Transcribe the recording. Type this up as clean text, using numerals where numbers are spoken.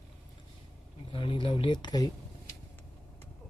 गाणी लावली आहेत काही.